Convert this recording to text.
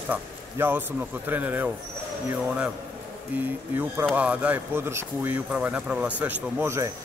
Ja osobno kao trener, evo, i uprava daje podršku i uprava je napravila sve što može.